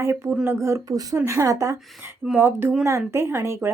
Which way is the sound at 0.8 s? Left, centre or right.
Right.